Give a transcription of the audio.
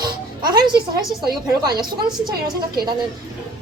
아, 할 수 있어, 할 수 있어. 이거 별거 아니야. 수강 신청이라고 생각해. 나는.